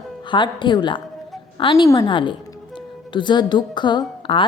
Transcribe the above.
हात ठेवला आणि म्हणाले, तुझं दुःख आज.